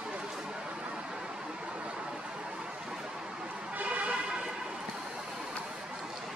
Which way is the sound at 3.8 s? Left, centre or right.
Right.